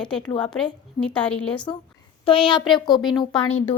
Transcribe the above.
તેટલું આપણે નિતારી લેશું. તો અહીંયા આપણે કોબીનું પાણી દૂર.